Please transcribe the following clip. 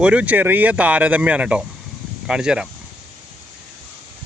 ഒരു ചെറിയ താരതമ്യമാണ് കേട്ടോ, കാണിച്ചു തരാം.